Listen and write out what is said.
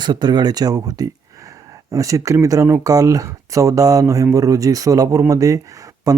70 गाड्याची आवक होती. शेतकरी मित्रांनो, काल 14 नोव्हेंबर रोजी सोलापूरमध्ये.